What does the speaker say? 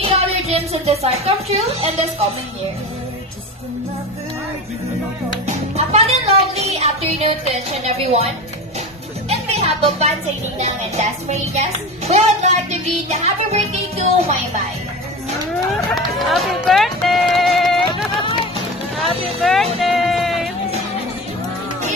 All your dreams and desire come true in this coming year. A fun and lovely afternoon to each and everyone. In behalf of Bansay Ninang and Dasmariñas, we would like to greet the happy birthday to Maymay. Happy birthday! Happy birthday!